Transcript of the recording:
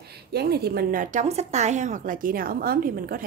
Dáng này thì mình trống xách tay ha, hoặc là chị nào ốm ốm thì mình có thể.